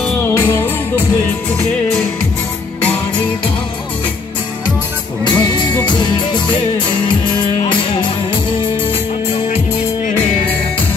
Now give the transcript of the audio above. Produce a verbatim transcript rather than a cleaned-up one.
रंग फेंक के, पानी दा रंग फेंक के।